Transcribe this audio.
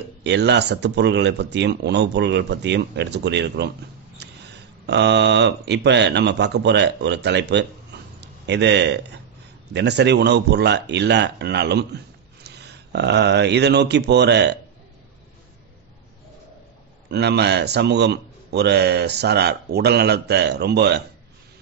எல்லா சத்துப் பொருள்களை பற்றியும் உணவுப் பொருள்களை பற்றியும் எடுத்து கூறியிருக்கிறோம். இப்போ நம்ம பார்க்க போகிற ஒரு தலைப்பு, இது தினசரி உணவுப் பொருளாக இல்லைன்னாலும் இதை நோக்கி போகிற நம்ம சமூகம் ஒரு சாரார் உடல் நலத்தை ரொம்ப